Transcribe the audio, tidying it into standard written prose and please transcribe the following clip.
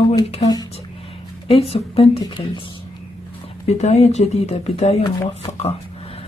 أول كارت Ace of Pentacles، بداية جديدة، بداية موفقة.